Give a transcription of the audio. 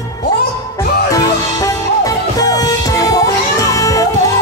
我可能。